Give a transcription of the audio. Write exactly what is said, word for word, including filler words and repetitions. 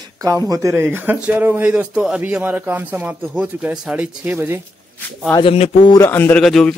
काम होते रहेगा। चलो भाई दोस्तों, अभी हमारा काम समाप्त हो चुका है साढ़े छह बजे। आज हमने पूरा अंदर का जो भी।